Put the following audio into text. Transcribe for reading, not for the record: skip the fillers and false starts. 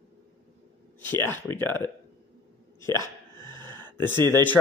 Yeah, we got it. Yeah. They try.